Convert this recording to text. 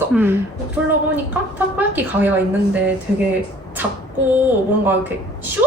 둘러보니까 타코야키 가게가 있는데 되게 작고 뭔가 이렇게.